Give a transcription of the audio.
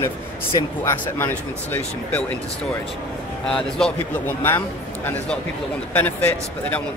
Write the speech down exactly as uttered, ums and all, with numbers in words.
Of simple asset management solution built into storage. Uh, there's a lot of people that want M A M, and there's a lot of people that want the benefits, but they don't want